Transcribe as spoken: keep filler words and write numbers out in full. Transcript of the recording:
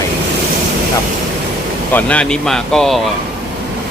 ครับ ก่อนหน้านี้มาก็